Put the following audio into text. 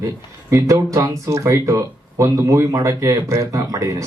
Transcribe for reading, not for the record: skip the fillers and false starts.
Without songs, fight ಒಂದು movie ಮಾಡೋಕ್ಕೆ ಪ್ರಯತ್ನ ಮಾಡಿದ್ದೀನಿ.